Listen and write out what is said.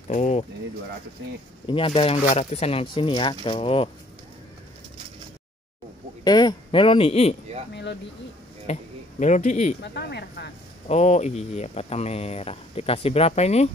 Tuh. Ini 200 nih. Ini ada yang 200-an yang di sini ya. Tuh. Melonii. Ya. Melodii. Melodii. Batang merah kan? Oh iya, batang merah. Dikasih berapa ini?